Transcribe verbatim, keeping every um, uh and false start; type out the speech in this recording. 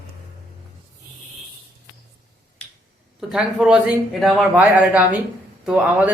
তো thank for watching. এটা আমার ভাই আর এটা আমি। তো আমাদের।